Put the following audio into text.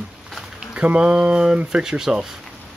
Come on, fix yourself.